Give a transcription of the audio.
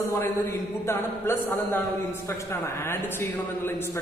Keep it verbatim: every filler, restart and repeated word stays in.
എന്ന് പറയുന്ന ഒരു ഇൻപുട്ട് ആണ്, പ്ലസ് അതെന്താണ്? ഒരു ഇൻസ്ട്രക്ഷൻ ആണ്, ആഡ് ചെയ്യണം എന്നുള്ള ഇൻസ്ട്രക്ഷൻ.